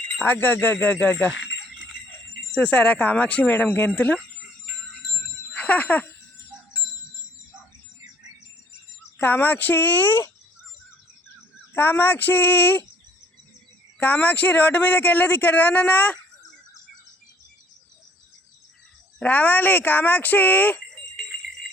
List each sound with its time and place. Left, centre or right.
0.3 s speech: left
2.6 s speech: left
3.5 s speech: left
5.5 s bicycle bell: left
9.1 s speech: left
11.7 s speech: left
14.0 s speech: left
19.2 s speech: left